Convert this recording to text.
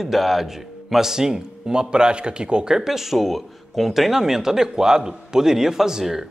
Mas sim uma prática que qualquer pessoa com um treinamento adequado poderia fazer.